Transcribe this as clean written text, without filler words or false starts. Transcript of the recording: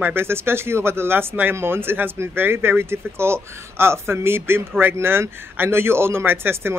My best, especially over the last 9 months. It has been very, very difficult for me being pregnant. I know you all know my testimony.